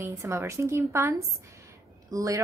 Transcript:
Some of our sinking funds. Later